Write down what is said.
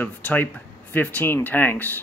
Of Type 15 tanks.